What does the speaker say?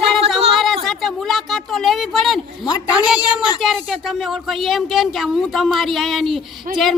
તમારા સાથે મુલાકાત તો લેવી પડે ને. તમે કેમ અત્યારે કે તમે ઓળખો? એમ કે ને કે હું તમારી અહીંયાની.